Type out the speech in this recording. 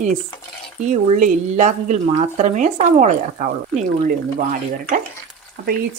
ഇനി ഈ ഉള്ളി ഇല്ലെങ്കിൽ മാത്രമേ സവോള ചേർക്കാവുള്ളൂ. ഇനി ഈ ഉള്ളി ഒന്ന് വാടി വരട്ടെ. അപ്പോൾ ഈ